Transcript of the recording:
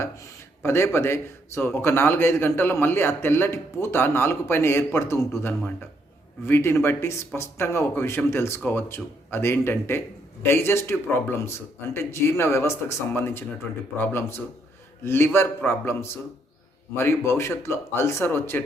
పదే పదే సో ఒక 4-5 గంటల్లో మళ్ళీ ఆ తెల్లటి పూత నాలుక పైన ఏర్పడుతూ ఉంటుందన్నమాట. వీటిని బట్టి స్పష్టంగా ఒక విషయం తెలుసుకోవచ్చు. అదేంటంటే డైజెస్టివ్ ప్రాబ్లమ్స్, అంటే జీర్ణ వ్యవస్థకు సంబంధించినటువంటి problems, liver problems మరియు భవిష్యత్తులో అల్సర్ వచ్చే.